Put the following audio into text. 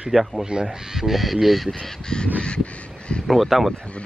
Лошадях можно ездить. Вот там вот.